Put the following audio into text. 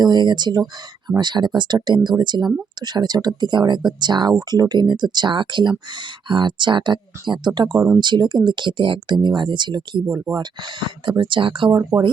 হয়ে গেছিলো। আমরা 5:30টার ট্রেন ধরেছিলাম, তো 6:30টার দিকে আবার একবার চা উঠলো ট্রেনে, তো চা খেলাম। আর চাটা এতটা গরম ছিল কিন্তু খেতে একদমই বাজে ছিল, কি বলবো আর। তারপরে চা খাওয়ার পরেই।